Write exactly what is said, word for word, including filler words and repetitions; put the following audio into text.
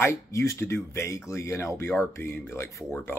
I used to do vaguely an L B R P and be like forward belt.